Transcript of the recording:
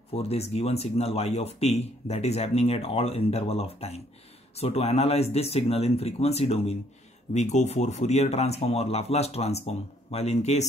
for this given signal y of t that is happening at all interval of time. So to analyze this signal in frequency domain, we go for Fourier transform or Laplace transform, while in case